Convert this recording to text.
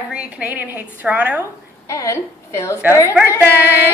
Every Canadian Hates Toronto. And Phil's birthday.